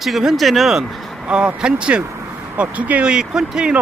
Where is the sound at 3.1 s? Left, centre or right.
Centre.